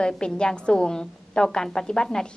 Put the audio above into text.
ເປັນຢ່າງສູງຕໍ່ການປະຕິບັດໜ້າທ